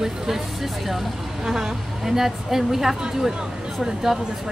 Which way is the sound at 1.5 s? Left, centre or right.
Centre.